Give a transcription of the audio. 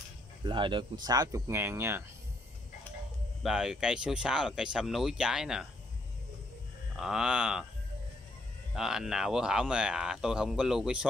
Lời được 60.000 nha. Rồi cây số 6 là cây sâm núi trái nè. Đó, anh nào bữa hổm mà tôi không có lưu cái số.